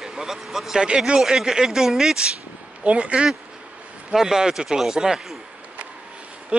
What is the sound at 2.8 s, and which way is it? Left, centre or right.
Speech, right.